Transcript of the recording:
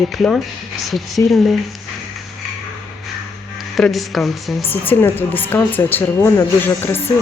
Вікна суцільний традисканція. Суцільна традисканція червона, дуже красива.